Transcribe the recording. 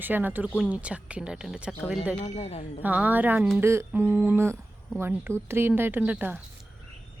പക്ഷെ അതിനകത്തൊരു കുഞ്ഞു ചക്ക ഉണ്ടായിട്ടുണ്ട്. ചക്ക വലുതായിട്ട്. ആ 2 3 1 2 3 ഉണ്ടായിട്ടുണ്ട് കേട്ടാ.